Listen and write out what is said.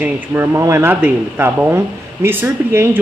Gente, meu irmão é na dele, tá bom? Me surpreende.